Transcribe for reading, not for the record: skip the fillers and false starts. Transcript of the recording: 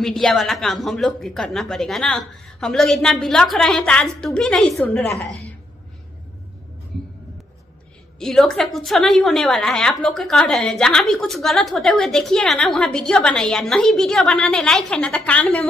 Media वाला काम हम लोग के करना पड़ेगा ना। हम लोग इतना बिलख रहे हैं तो आज तू भी नहीं सुन रहा है। ये लोग से कुछ नहीं होने वाला है। आप लोग के कह रहे हैं जहां भी कुछ गलत होते हुए देखिएगा ना वहां वीडियो बनाइए, नहीं वीडियो बनाने लायक है ना तो कान में।